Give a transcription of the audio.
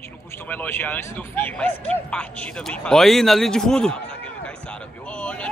Gente não costuma elogiar antes do fim, mas que partida vem fazendo. Olha aí, na linha de fundo. O zagueiro do Caiçara, viu?